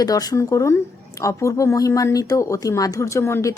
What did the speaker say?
দর্শন করুন। অপূর্ব মহিমান্বিত অতি মাধুর্যমণ্ডিত।